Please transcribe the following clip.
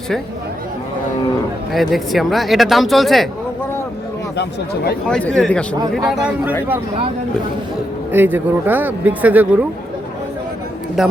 এই দেখছি আমরা, এটা দাম চলছে? দাম চলছে ভাই। আচ্ছা, এদিকে আসুন। এই যে গরুটা বিগ সাইজের গরু, দাম।